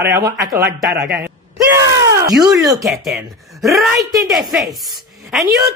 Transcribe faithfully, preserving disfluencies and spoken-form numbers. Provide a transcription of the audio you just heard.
I won't act like that again. No! You look at them right in the face, and you